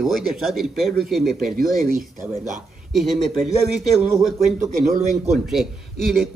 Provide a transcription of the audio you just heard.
Voy detrás del perro y se me perdió de vista, ¿verdad? Y se me perdió de vista y uno fue cuento que no lo encontré. Y le